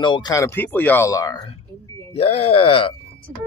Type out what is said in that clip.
Know what kind of people y'all are. Yeah.